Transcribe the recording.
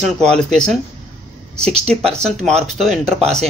Qualification 60% మార్క్స్తో inter pass అయి.